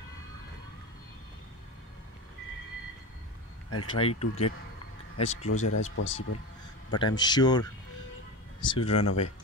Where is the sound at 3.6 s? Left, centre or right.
Left.